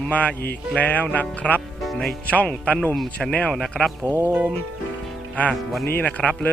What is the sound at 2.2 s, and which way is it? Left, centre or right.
A man's voice, left.